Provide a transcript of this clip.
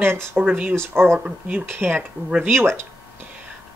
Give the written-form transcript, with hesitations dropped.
Or reviews, or you can't review it.